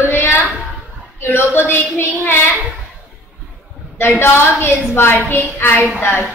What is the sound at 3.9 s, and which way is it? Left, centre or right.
A woman's voice, left.